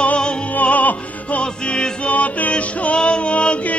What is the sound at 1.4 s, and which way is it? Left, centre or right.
Music, left.